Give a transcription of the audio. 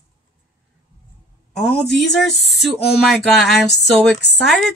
Oh, these are so, oh my god, I'm so excited.